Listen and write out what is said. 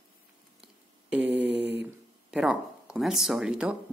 E però, come al solito,